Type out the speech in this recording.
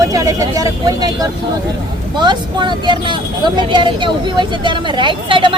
પહોંચાડે છે ત્યારે કોઈ કંઈ કરતું નથી. બસ પણ અત્યારના ગમે ત્યારે ત્યાં ઊભી હોય છે, ત્યારે અમે રાઈટ સાઈડ.